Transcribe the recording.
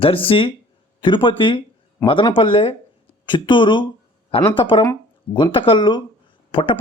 Darsi, Tirupati, Madanapalle, Chittoor, Anantapuram, Guntakal,